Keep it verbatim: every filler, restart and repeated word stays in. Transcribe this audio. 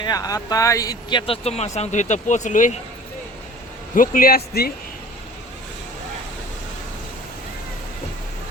आता इतक्यातच तुम्हाला सांगतो, इथं पोचलोय. हुकली असती.